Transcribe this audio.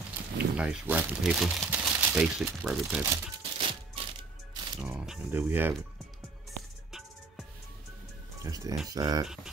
Nice wrapping paper, basic wrapping paper. And there we have it. That's the inside.